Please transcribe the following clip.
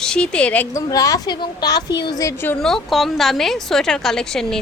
শীতের একদম রাফ এবং টাফ ইউজের জন্য কম দামে সোয়েটার কালেকশন নিয়ে।